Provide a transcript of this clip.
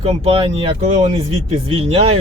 Компанії, а коли вони звідти звільняють.